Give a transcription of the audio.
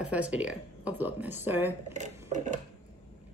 First video of Vlogmas, so.